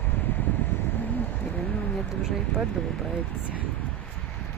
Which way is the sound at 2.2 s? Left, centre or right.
Centre.